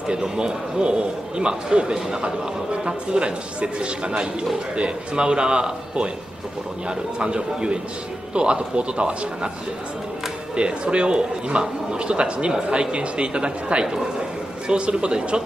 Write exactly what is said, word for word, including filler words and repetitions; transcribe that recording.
けども、もう今神戸の中ではもうふたつぐらいの施設しかないようで、須磨浦公園のところにある三条遊園地と、あとポートタワーしかなくてですね。でそれを今の人たちにも体験していただきたいと。そうすることでちょっ